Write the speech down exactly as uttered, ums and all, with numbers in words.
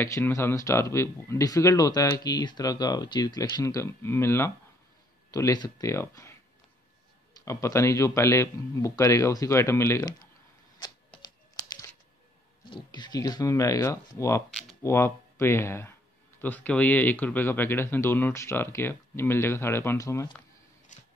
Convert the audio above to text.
Collection में साथ में स्टार भी डिफ़िकल्ट होता है कि इस तरह का चीज़ कलेक्शन का मिलना, तो ले सकते हैं आप। अब पता नहीं जो पहले बुक करेगा उसी को आइटम मिलेगा, वो किसकी किस्मत में आएगा वो आप वो आप पे है। तो उसके बाद ये एक रुपये का पैकेट है, इसमें दोनों स्टार के है, ये मिल जाएगा साढ़े पाँच सौ में।